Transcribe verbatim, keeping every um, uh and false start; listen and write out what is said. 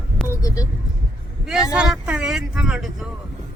ಹೋಗುದು? ಬೇಸರ ಆಗ್ತದೆ, ಎಂತ ಮಾಡುದು?